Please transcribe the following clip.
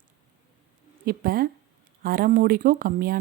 இப்போ அரை மூடிக்கும் கம்மியான.